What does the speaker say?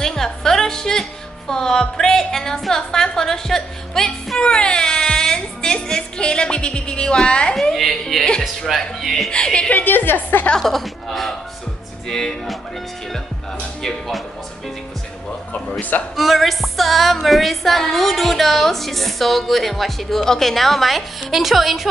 Doing a photo shoot for bread and also a fun photo shoot with friends. This is Kayla BBBBY. Yeah, that's right. Yeah. Introduce yourself. So today, my name is Caleb. I'm here with one of the most amazing person in the world called Marissa. Marissa Moodoodles. She's so good in what she do. Okay, now my intro.